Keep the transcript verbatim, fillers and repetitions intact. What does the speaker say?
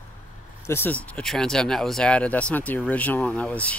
This is a Trans Am that was added. That's not the original one that was